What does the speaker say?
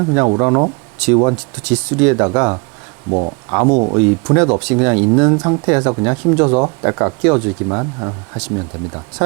그냥 우라노 G1, G2, G3에다가 뭐 아무 이 분해도 없이 그냥 있는 상태에서 그냥 힘줘서 딸깍 끼워주기만 하시면 됩니다.